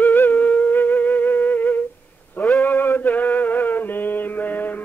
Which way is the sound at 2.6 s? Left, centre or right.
Left.